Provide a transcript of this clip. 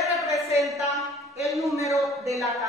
Representa el número de la